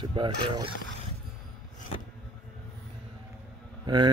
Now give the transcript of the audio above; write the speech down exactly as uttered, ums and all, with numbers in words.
It back out. And